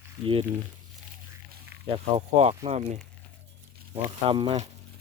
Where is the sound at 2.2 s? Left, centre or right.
Right.